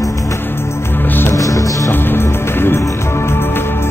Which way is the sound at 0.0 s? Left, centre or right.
Left.